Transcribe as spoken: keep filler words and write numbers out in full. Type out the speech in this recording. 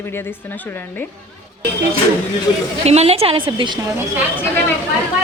Video తీస్తున్నా చూడండి. మిమ్మల్ని చాలాసేపు తీసిన కదా.